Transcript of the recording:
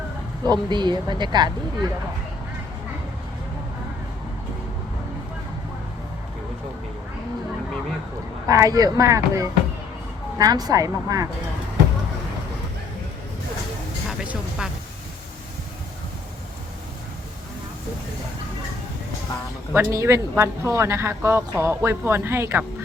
ลมดีบรรยากาศดีดีแล้วบอก ถือว่าโชคดีมันมีเมฆฝนมา ปลาเยอะมากเลย น้ำใสมากๆเลยค่ะพาไปชมปลา ปลามันก็ วันนี้เป็นวันพ่อนะคะ ก็ขออวยพรให้กับ